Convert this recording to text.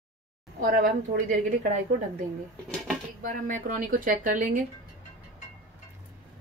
और अब हम थोड़ी देर के लिए कढ़ाई को ढक देंगे। एक बार हम मैक्रोनी को चेक कर लेंगे।